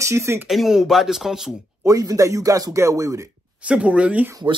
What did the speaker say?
Do you think anyone will buy this console? Or even that you guys will get away with it? Simple, really. We're